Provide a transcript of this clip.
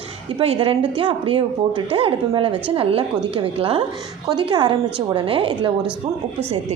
இப்போ இதை ரெண்டுத்தையும் அப்படியே போட்டுட்டு அடுப்பு மேலே வச்சு நல்லா கொதிக்க வைக்கலாம். கொதிக்க ஆரம்பித்த உடனே இதில் ஒரு ஸ்பூன் உப்பு சேர்த்து.